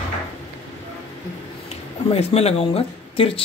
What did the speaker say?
मैं इसमें लगाऊंगा तिरछी।